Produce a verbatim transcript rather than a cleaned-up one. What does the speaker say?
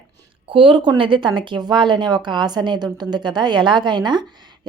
కోరుకున్నది తనకి ఇవ్వాలనే ఒక ఆశ అనేది ఉంటుంది కదా, ఎలాగైనా.